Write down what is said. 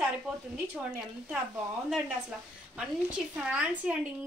సరిపోతుంది. చూడండి ఎంత బాగుందండి అసలు, మంచి ఫ్యాన్సీ అండ్.